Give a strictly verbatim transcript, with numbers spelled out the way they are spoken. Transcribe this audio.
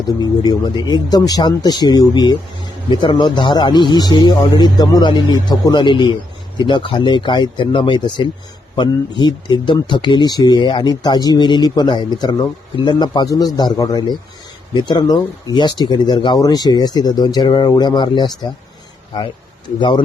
तुम्ही व्हिडिओमध्ये एकदम शांत शेळी उभी आहे मित्रांनो. धार आणि ही शेळी ऑलरेडी दमून आलेली, थकून आलेली आहे. तिनं खाल्लंय काय त्यांना माहीत असेल, पण ही एकदम थकलेली शेळी आहे आणि ताजी वेलेली पण आहे मित्रांनो. पिल्लांना पाजूनच धार काढून राहिले मित्रांनो. याच ठिकाणी जर गावरानी शेळी असती तर दोन चार वेळा उड्या मारल्या असत्या. आ- गावरान.